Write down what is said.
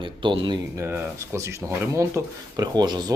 То не з класичного ремонту, прихожа зона.